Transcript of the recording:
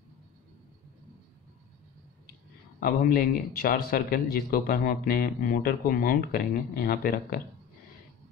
अब हम लेंगे 4 सर्कल जिसके ऊपर हम अपने मोटर को माउंट करेंगे यहाँ पे रखकर।